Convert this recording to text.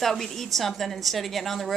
Thought we'd eat something instead of getting on the road.